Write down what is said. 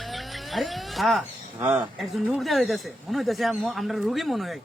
আরে হ্যাঁ। হ্যাঁ। একজন লোক দেখা হইতাছে, মনে হইতাছে আমরা রোগী মনে হয়।